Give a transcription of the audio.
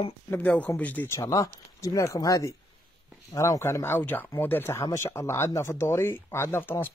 نبداو لكم بجديد ان شاء الله. جبنا لكم هذه راهم كان معوجة، موديل تاعها ما شاء الله، عندنا في ال doré وعندنا في.